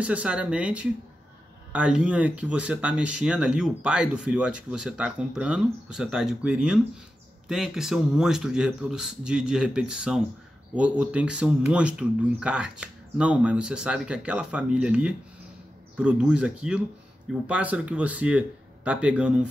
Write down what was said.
Necessariamente a linha que você está mexendo ali, o pai do filhote que você está comprando, você está adquirindo, tem que ser um monstro de repetição, ou tem que ser um monstro do encarte. Não, mas você sabe que aquela família ali produz aquilo, e o pássaro que você está pegando um